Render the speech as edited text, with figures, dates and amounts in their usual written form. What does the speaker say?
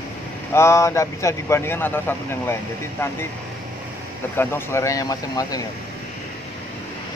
Tidak bisa dibandingkan antara satu dengan yang lain. Jadi nanti tergantung seleranya masing-masing ya.